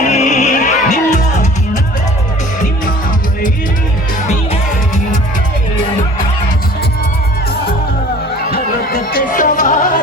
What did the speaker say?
ನಿಮ್ಮ ಗುಣವೇ ನಿಮ್ಮ ವೈರಿ, ನೀವೇ ನಿಮಗೆ ನರಕಕ್ಕೆ.